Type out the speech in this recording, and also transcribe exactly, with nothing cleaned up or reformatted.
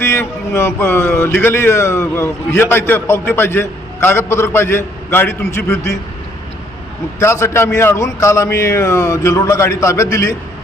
Legally हे पाहिजे, पावती पाहिजे, कागदपत्रक पाहिजे, गाडी तुमची फिरती. मग त्यासाठी आम्ही अडवून काल आम्ही अ, जेलरोडला गाडी ताब्यात दिली.